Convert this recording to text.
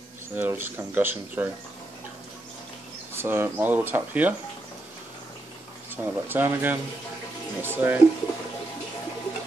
So it'll just come gushing through. So my little tap here, turn it back down again, you'll see.